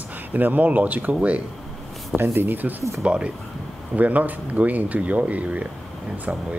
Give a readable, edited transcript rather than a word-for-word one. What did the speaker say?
in a more logical way. And they need to think about it. We are not going into your area in some way.